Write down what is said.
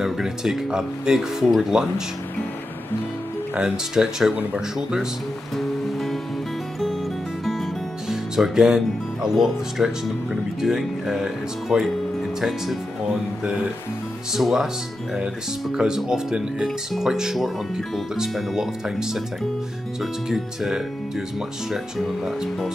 Now we're going to take a big forward lunge and stretch out one of our shoulders. So again, a lot of the stretching that we're going to be doing is quite intensive on the psoas. This is because often it's quite short on people that spend a lot of time sitting, so it's good to do as much stretching on that as possible.